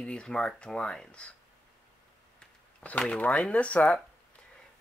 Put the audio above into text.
These marked lines. So we line this up.